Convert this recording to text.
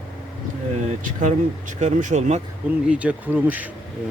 Çıkarmış olmak, bunun iyice kurumuş.